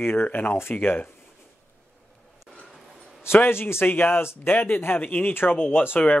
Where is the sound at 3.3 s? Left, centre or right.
Left.